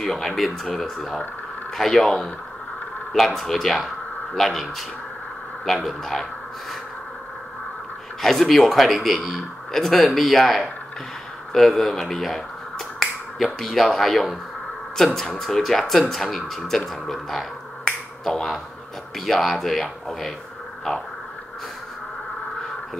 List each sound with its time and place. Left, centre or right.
0.0 s speech: centre
3.3 s speech: centre
5.9 s speech: centre
8.2 s speech: centre